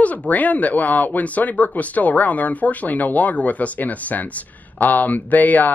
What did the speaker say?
Was a brand that when Sunnybrook was still around, they're unfortunately no longer with us in a sense. They